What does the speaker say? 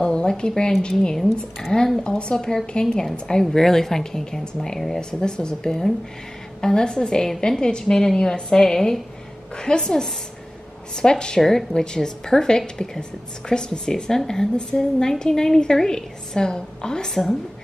Lucky Brand jeans and also a pair of KanCans. I rarely find KanCans in my area, so this was a boon. And this is a vintage made in USA Christmas sweatshirt, which is perfect because it's Christmas season, and this is 1993. So awesome.